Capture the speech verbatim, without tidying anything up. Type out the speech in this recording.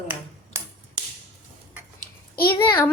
இது.